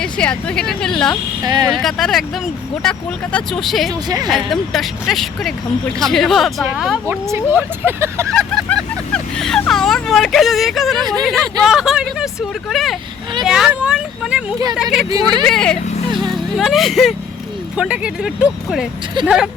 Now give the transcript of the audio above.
এসে এত হেঁটে ফেললাম, কলকাতার একদম গোটা কলকাতা চষে চষে, হ্যাঁ। একদম টস টস করে ঘাম পড়ছে। ঘামটা পড়ছে, একদম পড়ছে, পড়ছে। আমার বরকে যদি এই কথাটা বলি না, বাবা এরকম সুর করে এমন মানে মুখটাকে করবে, মানে ফোনটা কেটে দেবে টুক করে। ধরো।